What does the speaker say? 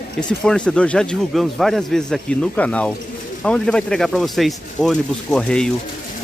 Esse fornecedor já divulgamos várias vezes aqui no canal, onde ele vai entregar para vocês ônibus, correio,